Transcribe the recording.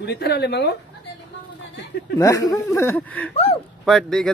Gunitan na limango. Na. Part di.